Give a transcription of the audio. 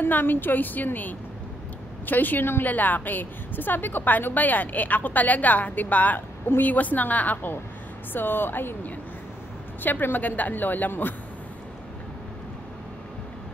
Namin choice yun eh. Choice yun ng lalaki. So sabi ko, paano ba yan? Eh ako talaga, 'di ba? Umiwas na nga ako. So, ayun yun. Siyempre maganda ang lola mo.